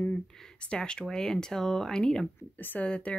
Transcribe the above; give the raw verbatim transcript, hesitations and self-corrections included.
stashed away until I need them so that they're